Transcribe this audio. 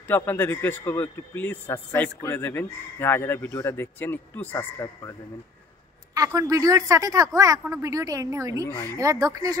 একটু আপনাদের রিকোয়েস্ট করবো, একটু প্লিজ সাবস্ক্রাইব করে দেবেন। যারা যারা ভিডিওটা দেখছেন একটু সাবস্ক্রাইব করে দেবেন। এখন ভিডিওর সাথে থাকো, এখনো ভিডিওটা এন্ড হয়নি। এবার দক্ষিণেশ্বর।